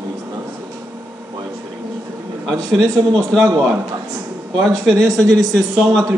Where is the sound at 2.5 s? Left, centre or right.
Right.